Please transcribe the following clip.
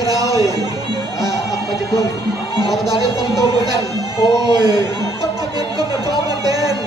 ក្រោយ បាទ អត់មកជង្គង់ ឥឡូវបន្តទៀតសុំទោសមួយសិន។ អូយ ពិតជាមានគុណធម៌មែនទែន។